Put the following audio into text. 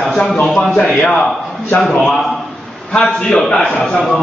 相同，方向也要相同啊。它只有大小相同。